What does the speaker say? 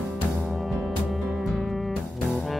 (no speech)